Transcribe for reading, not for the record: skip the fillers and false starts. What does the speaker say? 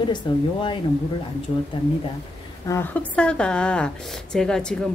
그래서 요 아이는 물을 안 주었답니다. 흑사가 제가 지금.